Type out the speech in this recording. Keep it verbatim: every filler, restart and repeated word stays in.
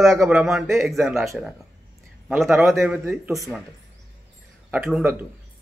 దాకా భ్రమ అంటే ఎగ్జామ్ రాసేదాకా, మళ్ళీ తర్వాత ఏమవుతుంది? తుస్సుమంటుంది. అట్లుండొద్దు.